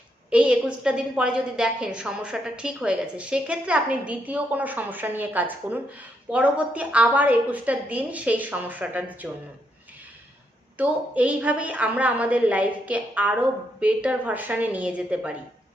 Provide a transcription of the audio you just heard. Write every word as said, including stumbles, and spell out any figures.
এই একুশটা দিন পরে যদি দেখেন সমস্যাটা ঠিক হয়ে গেছে, সেক্ষেত্রে আপনি দ্বিতীয় কোনো সমস্যা নিয়ে কাজ করুন, পরবর্তী আবার একুশটা দিন সেই সমস্যাটার জন্য। তো এইভাবেই আমরা আমাদের লাইফকে আরও বেটার ভার্সানে নিয়ে যেতে পারি।